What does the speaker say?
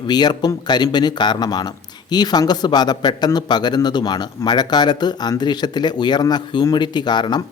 വിയർപ്പും കരിമ്പിന് കാരണമാണ്. ഈ ഫംഗസ് ബാധ പെട്ടെന്ന് പകരുന്നതുമാണ്. മഴക്കാലത്ത് അന്തരീക്ഷത്തിലെ ഉയർന്ന ഹ്യൂമിഡിറ്റി കാരണം.